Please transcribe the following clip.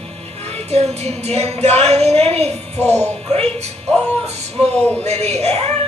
I don't intend dying in any fall, great or small, Lily Hair.